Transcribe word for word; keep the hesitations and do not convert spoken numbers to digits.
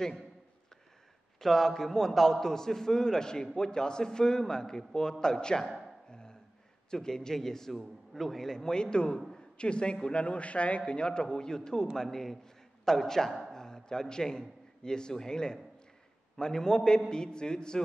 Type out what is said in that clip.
Cho cái môn đạo tu sư phụ là sự bố cho sư phụ mà cái bố tạo trạng chủ kiến trên Giêsu lưu hành lại mấy tu chú sinh của nó nó sai cái nhau cho hồ YouTube mà nè tạo trạng cho trên Giêsu hành lại mà nè mua bé bí chữ.